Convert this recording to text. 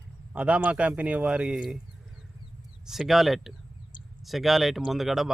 Adama company వారి సిగాలెట్ మందు కూడా.